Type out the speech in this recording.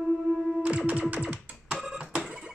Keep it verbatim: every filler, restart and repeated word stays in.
(no speech)